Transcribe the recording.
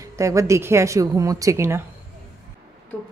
তো একবার দেখে আসি ও ঘুমোচ্ছে কিনা। তো।